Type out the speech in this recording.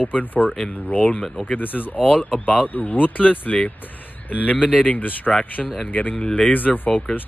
Open for enrollment. Okay, this is all about ruthlessly eliminating distraction and getting laser focused.